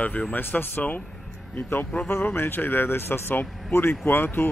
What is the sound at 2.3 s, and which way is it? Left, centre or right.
Speech, left.